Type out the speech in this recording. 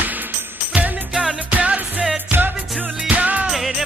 प्रेमिका ने प्यार से जो भी छू लिया। तेरे।